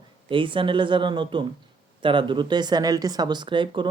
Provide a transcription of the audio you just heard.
এই চ্যানেলে যারা নতুন তারা দ্রুত এই চ্যানেলটি সাবস্ক্রাইব করুন।